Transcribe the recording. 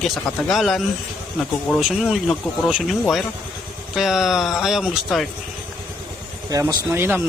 Kaya sa katagalan, nagko-corrosion yung wire, kaya ayaw mag-start. Kaya mas mainam.